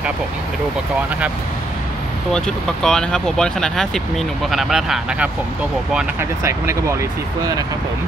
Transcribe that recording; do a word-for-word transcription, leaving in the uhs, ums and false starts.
ครับผมเดี๋ยวดูอุปกรณ์นะครับ ตัวชุดอุปกรณ์นะครับหัวบอลขนาด ห้าสิบ มิลหัวบอลขนาดมาตรฐานนะครับผมตัวหัวบอลนะครับจะใส่เข้ามาในกระบอก receiver นะครับผม